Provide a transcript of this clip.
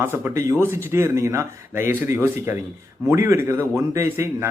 ஆசைப்பட்டு யோசிச்சுட்டே இருந்தீங்கன்னா தயவுசெய்து யோசிக்காதீங்க. முடிவு எடுக்கிறத ஒன்றே செய்.